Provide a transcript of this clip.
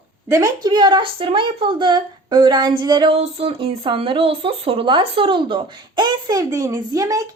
Demek ki bir araştırma yapıldı. Öğrencilere olsun, insanlara olsun sorular soruldu. En sevdiğiniz yemek